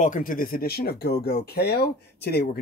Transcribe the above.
Welcome to this edition of GoGo KO. Today we're going